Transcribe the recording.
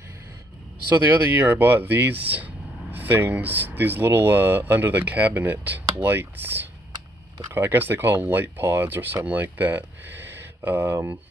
So the other year I bought these things, these little under the cabinet lights. I guess they call them light pods or something like that.